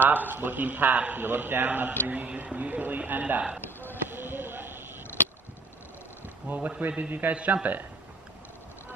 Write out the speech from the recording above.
Up, looking past, you look down, that's where you usually end up. Well, which way did you guys jump it?